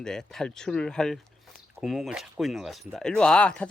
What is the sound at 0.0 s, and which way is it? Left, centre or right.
Speech, centre.